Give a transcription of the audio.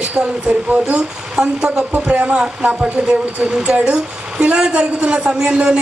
ఆయుష్కాలం సరిపోదు. అంత గొప్ప ప్రేమ నా పట్ల దేవుడు చూపించాడు. ఇలా జరుగుతున్న సమయంలోనే.